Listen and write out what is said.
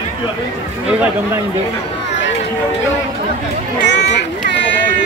여기가 명당인데.